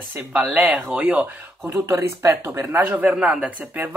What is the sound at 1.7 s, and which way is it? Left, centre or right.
Speech, right.